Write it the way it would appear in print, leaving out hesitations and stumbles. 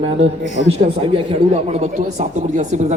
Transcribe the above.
आविष्कार साहेब या खेळाडूला आपण बघतोय. 7 नंबर जर्सी.